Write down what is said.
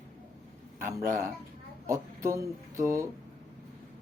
আমরা অত্যন্ত।